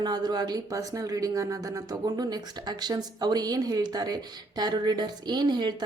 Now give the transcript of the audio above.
ಏನಾದರೂ ಆಗಲಿ, personal reading ಅನ್ನೋದನ್ನು ತಗೊಂಡು ನೆಕ್ಸ್ಟ್ ಆ್ಯಕ್ಷನ್ಸ್ ಅವ್ರು ಏನು ಹೇಳ್ತಾರೆ, ಟ್ಯಾರೋ ರೀಡರ್ಸ್ ಏನು ಹೇಳ್ತಾರೆ.